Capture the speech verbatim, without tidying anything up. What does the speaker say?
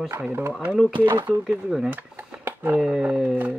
ましたけど、あの系列を受け継ぐね、えー。